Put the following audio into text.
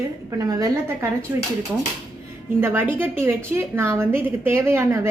இப்போ நம்ம வெல்லத்தை கரைச்சி வச்சுருக்கோம். இந்த வடிகட்டி வச்சு நான் வந்து இதுக்கு தேவையான